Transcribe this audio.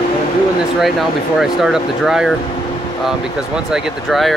I'm doing this right now before I start up the dryer, because once I get the dryer